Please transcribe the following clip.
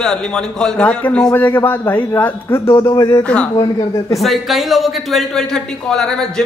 Early morning call रात के 9 बजे के बाद भाई, रात को 2-2 बजे तो फोन कर देते हैं। सही, कई लोगों के 12-12:30 कॉल आ रहे हैं, मैं जिम।